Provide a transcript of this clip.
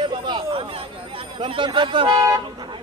Come come come come.